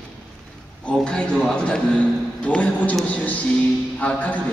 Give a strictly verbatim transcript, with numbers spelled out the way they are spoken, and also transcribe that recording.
北海道虻田郡洞爺湖町出身八角部。